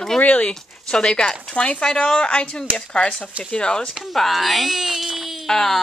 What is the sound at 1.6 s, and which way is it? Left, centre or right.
Speech, left.